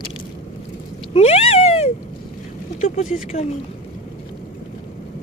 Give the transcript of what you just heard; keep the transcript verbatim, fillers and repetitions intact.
Yeah! Octopus is coming.